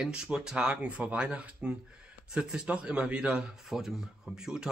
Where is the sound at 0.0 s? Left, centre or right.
Centre.